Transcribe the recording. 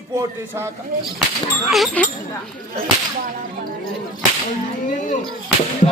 போட்டு சாக்கா.